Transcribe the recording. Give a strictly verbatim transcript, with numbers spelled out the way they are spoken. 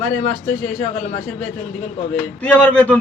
আমার এ মাস তো শেষ হয়ে গেল, মাসের বেতন দিবেন কবে? তুই আমার বেতন।